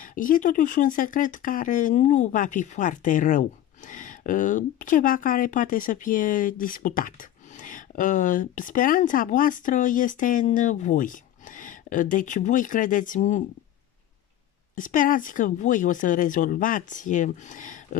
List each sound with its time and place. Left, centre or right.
0.0 s speech: left
14.8 s speech: left